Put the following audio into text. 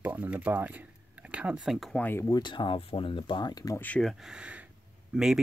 Button in the back. I can't think why it would have one in the back, not sure. Maybe.